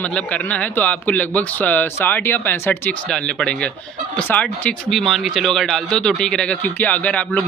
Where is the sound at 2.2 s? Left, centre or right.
Left.